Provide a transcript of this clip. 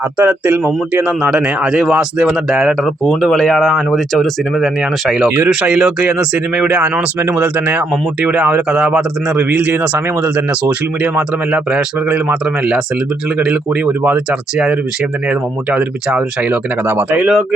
അത്തരത്തിൽ മമ്മൂട്ടി എന്ന നടനെ അജയ് വാസുദേവ് എന്ന ഡയറക്ടർ പൂണ്ട് വിളയാടാൻ അനുവദിച്ച ഒരു സിനിമ തന്നെയാണ് ഷൈലോക്ക്. ഈ ഒരു ഷൈലോക്ക് എന്ന സിനിമയുടെ അനൗൺസ്മെന്റ് മുതൽ തന്നെ മമ്മൂട്ടിയുടെ ആ ഒരു കഥാപാത്രത്തിനെ റിവീൽ ചെയ്യുന്ന സമയം മുതൽ തന്നെ സോഷ്യൽ മീഡിയ മാത്രമല്ല, പ്രേക്ഷകർക്കിടയിൽ മാത്രമല്ല, സെലിബ്രിറ്റികൾക്കിടയിൽ കൂടി ഒരുപാട് ചർച്ചയായ ഒരു വിഷയം തന്നെയായിരുന്നു മമ്മൂട്ടി അവതരിപ്പിച്ച ആ ഒരു ഷൈലോക്കിന്റെ കഥാപാത്രം. ഷൈലോക്ക്.